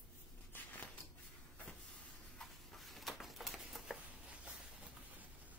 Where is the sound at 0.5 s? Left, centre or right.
Left.